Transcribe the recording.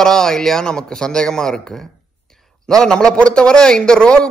இல்லையான்னு நமக்கு சந்தேகமாக இருக்குது. அதனால் நம்மளை பொறுத்தவரை இந்த ரோல்.